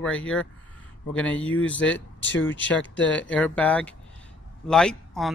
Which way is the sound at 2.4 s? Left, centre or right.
Left.